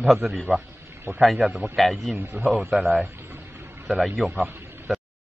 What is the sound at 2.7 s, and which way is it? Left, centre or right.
Speech, centre.